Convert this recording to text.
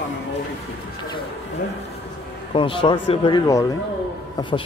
Consorzio per il volley.